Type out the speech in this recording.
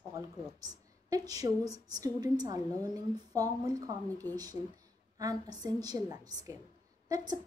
All groups. That shows students are learning formal communication and essential life skill. That's a